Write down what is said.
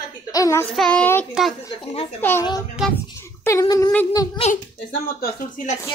En Las Vegas, en Las Vegas. Esa moto azul sí la quiero.